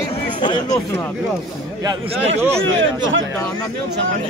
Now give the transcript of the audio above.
Hayırlı olsun abi. Ya 3 yok. Yok. Anlamıyorum sen.